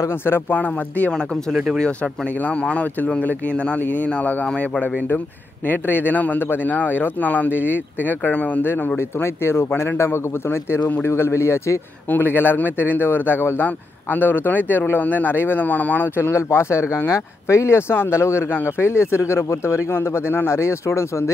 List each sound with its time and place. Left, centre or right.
0.2 s speech: left
2.4 s speech: centre
8.6 s speech: left
16.2 s speech: left